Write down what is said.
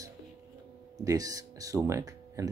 This sumac and